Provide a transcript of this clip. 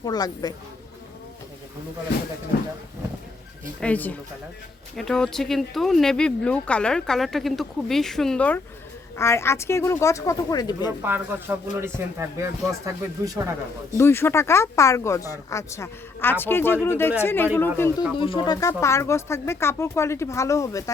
লাগবে। ব্লু কালারটা দেখেন, এটা। এই যে। Blue colour. এটা হচ্ছে কিন্তু navy blue colour, কালারটা কিন্তু খুবই সুন্দর। আর আজকে এগুলো গজ কত করে দিবেন? পার গজ সবগুলোরই সেম থাকবে, গজ থাকবে 200 টাকা গজ। 200 টাকা পার গজ। আচ্ছা, আজকে যেগুলো দেখছেন এগুলো কিন্তু 200 টাকা পার গজ থাকবে, কাপড় কোয়ালিটি ভালো হবে। তাই।